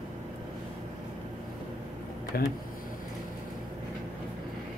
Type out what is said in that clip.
Okay.